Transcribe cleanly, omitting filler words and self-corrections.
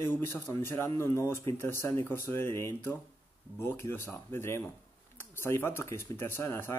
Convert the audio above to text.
E Ubisoft annunceranno un nuovo Splinter Cell nel corso dell'evento? Boh, chi lo sa, vedremo. Sta di fatto che Splinter Cell è una saga.